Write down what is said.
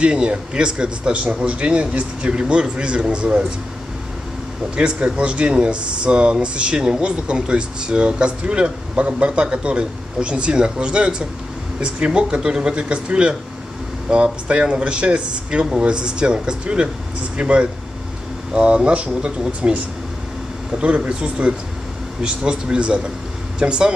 Резкое достаточно охлаждение. Есть такие приборы, фризеры называются. Вот, резкое охлаждение с насыщением воздухом, то есть кастрюля, борта которой очень сильно охлаждаются, и скребок, который в этой кастрюле постоянно вращается, скребывается стену кастрюли, соскребает нашу вот эту вот смесь, в которой присутствует вещество-стабилизатор. Тем самым